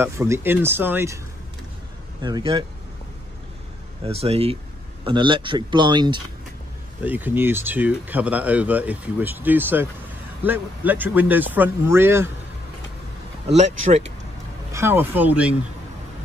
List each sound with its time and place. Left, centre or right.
0.0 s speech: centre
2.2 s speech: centre
4.0 s speech: right
7.0 s speech: centre
14.7 s speech: centre